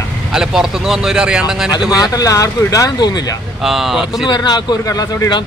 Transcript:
അല്ല, പുറത്തുനിന്ന് വന്നവര് അറിയാണ്ട് അങ്ങനെ അത് മാത്രല്ല, ആർക്കും ഇടാനും തോന്നില്ല. പുറത്തുനിന്ന് വരുന്ന ആർക്കും ഒരു കടലാസ് അവിടെ ഇടാൻ.